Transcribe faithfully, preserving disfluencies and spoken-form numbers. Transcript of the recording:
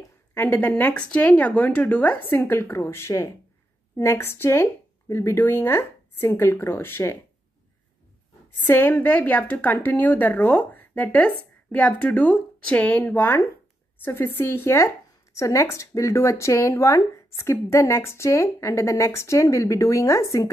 and in the next chain you are going to do a single crochet. Next chain we'll be doing a single crochet. Same way we have to continue the row, that is we have to do chain one. So if you see here, so next we'll do a chain one, skip the next chain, and in the next chain we'll be doing a single.